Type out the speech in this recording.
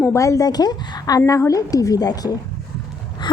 Mobile দেখে আর না হলে টিভি দেখে।